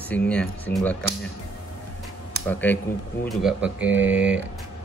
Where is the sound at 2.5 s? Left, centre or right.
Centre.